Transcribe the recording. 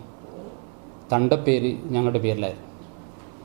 തണ്ടപ്പേര് ഞങ്ങളുടെ പേരിലായിരുന്നു.